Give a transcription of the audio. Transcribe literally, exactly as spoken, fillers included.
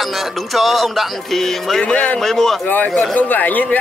Đúng cho ông Đặng thì mới mới, mới mua. Rồi còn không phải như.